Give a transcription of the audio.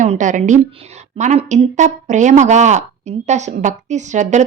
ఉంటారండి. మనం ఇంత ప్రేమగా, ఇంత భక్తి శ్రద్ధలతో.